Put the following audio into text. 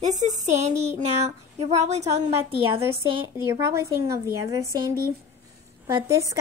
This is Sandy. Now, you're probably talking about the other Sandy. You're probably thinking of the other Sandy, but this